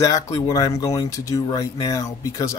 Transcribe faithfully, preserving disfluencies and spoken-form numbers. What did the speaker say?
Exactly what I'm going to do right now, because